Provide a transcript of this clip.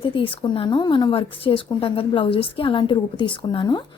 అయితే తీసుకున్నాను. మనం వర్క్స్ చేసుకుంటాం కదా బ్లౌజెస్కి, అలాంటి రూపు తీసుకున్నాను.